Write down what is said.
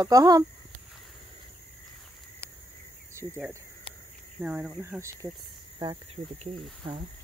Go home. She did. Now I don't know how she gets back through the gate, huh?